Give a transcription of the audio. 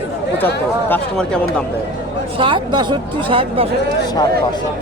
75। Customer কেমন দাম দেয়? 60 62, 60 62। 60 62।